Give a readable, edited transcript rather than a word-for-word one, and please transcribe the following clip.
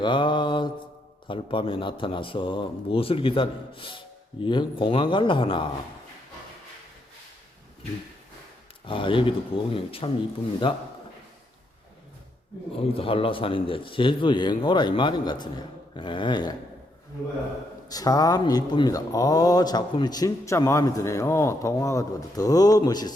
달밤에 나타나서 무엇을 기다리? 얘 공항 갈라 하나? 아, 여기도 부엉이 참 이쁩니다. 여기도 한라산인데 제주도 여행 오라 이 말인 것 같으네요. 예, 예. 참 이쁩니다. 아, 작품이 진짜 마음에 드네요. 동화가 더 멋있어요.